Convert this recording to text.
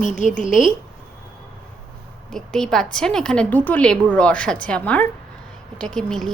মিলিয়ে দিলেই দেখতেই পাচ্ছেন এখানে দুটো লেবুর রস আছে আমার। এটাকে মিলিয়ে।